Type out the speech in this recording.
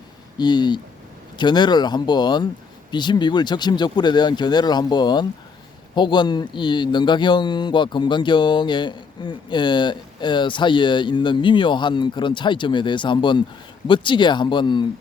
이 견해를 한번 비심비불 적심적불에 대한 견해를 한번 혹은 이 능가경과 금강경의 사이에 있는 미묘한 그런 차이점에 대해서 한번 멋지게 한번.